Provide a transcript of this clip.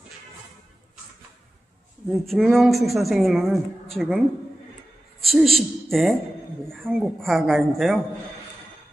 이 김명숙 선생님은 지금 70대 한국화가인데요.